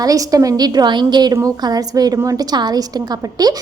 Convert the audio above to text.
ఇష్టం అండి. డ్రాయింగ్ వేయడము, కలర్స్ వేయడము అంటే చాలా ఇష్టం కాబట్టి.